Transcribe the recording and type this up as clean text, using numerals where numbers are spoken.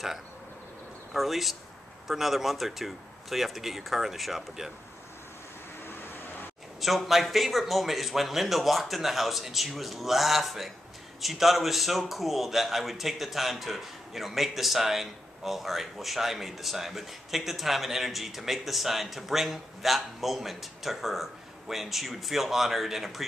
Time. Or at least for another month or two, till you have to get your car in the shop again. So my favorite moment is when Linda walked in the house and she was laughing. She thought it was so cool that I would take the time to, make the sign. Well, all right, well, Shye made the sign, but take the time and energy to make the sign, to bring that moment to her when she would feel honored and appreciated.